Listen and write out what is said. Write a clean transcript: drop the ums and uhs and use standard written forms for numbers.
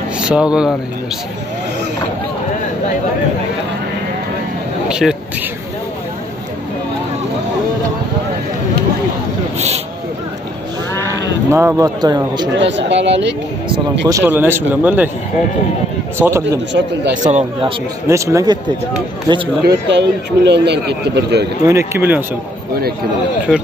Savdolaring bersin. Ketdik. Navbatdagi qo'chqorlar. Bolalik. Salom, qo'chqorlar necha million bo'ldi ekan? Sotildimi? Sotildi. Salom, yaxshimisiz? Necha million ketdi ekan? Necha million? 4 3 milliondan ketdi bir joyga. 12 million so'm. 12 million.